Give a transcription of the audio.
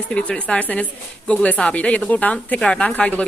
Twitter, isterseniz Google hesabıyla ya da buradan tekrardan kaydolabilirsiniz.